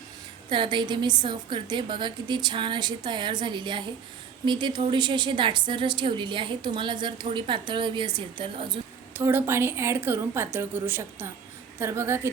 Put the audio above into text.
तर आता इथे मी सर्व करते. बघा किती छान अशी तयार झालेली आहे. मी ते थोडीशी अशी दाटसरच ठेवलेली आहे. तुम्हाला जर थोडी पातळ हवी असेल तर अजून थोडं पाणी ॲड करून पातळ करू शकता. तर बघा किती.